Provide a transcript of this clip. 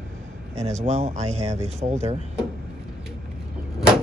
And as well, I have a folder.